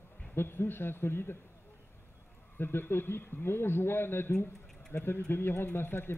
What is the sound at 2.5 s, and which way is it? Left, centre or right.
A man's voice, left.